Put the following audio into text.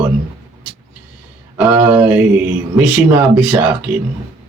Ay may sinabi sa akin.